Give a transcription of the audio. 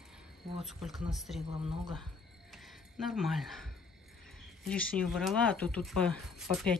Вот сколько настригла, много. Нормально. Лишнее убрала, а то тут по 5.